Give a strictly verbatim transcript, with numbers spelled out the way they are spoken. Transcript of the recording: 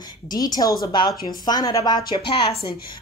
details about you and find out about your past. And